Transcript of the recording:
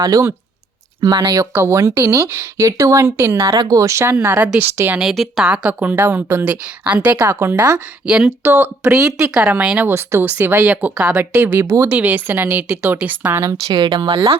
మన యొక్క ఒంటిని ఎటువంటి నరఘోష నరదిష్టి అనేది తాకకుండా ఉంటుంది. అంతేకాకుండా ఎంతో ప్రీతికరమైన వస్తువు శివయ్యకు కాబట్టి విభూది వేసిన నీటితోటి స్నానం చేయడం వల్ల.